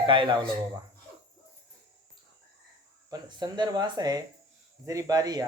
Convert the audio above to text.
काय लावलं बाबा. पण संदर्भ असा आहे, जरी बारी.